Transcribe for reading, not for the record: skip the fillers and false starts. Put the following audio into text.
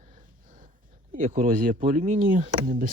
Є корозія по алюмінію, не без.